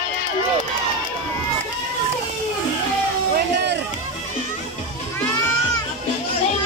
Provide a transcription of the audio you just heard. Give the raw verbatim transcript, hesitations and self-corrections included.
Winner!